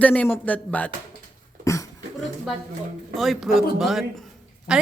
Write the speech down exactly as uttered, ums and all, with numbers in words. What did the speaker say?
The name of that bat? Fruit bat po. Oy, fruit bat.